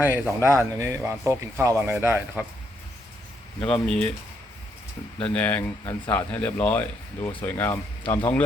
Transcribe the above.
ให้สองด้านอันนี้วางโต๊ะกินข้าววางอะไรได้นะครับ แล้วก็มี ระแนงกันศาสตร์ให้เรียบร้อย ดูสวยงามตามท้องเรื่อง